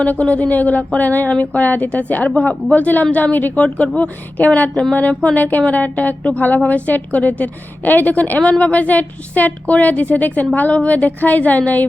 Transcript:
কোনো দিন এগুলা করে নাই, আমি করা দিতেছি। আর বলছিলাম যে আমি রেকর্ড করব, ক্যামেরা মানে ফোনের ক্যামেরাটা একটু ভালোভাবে সেট করে দিতে। এই দেখুন এমনভাবে সেট করে দিছে, দেখছেন ভালোভাবে দেখাই যায় না।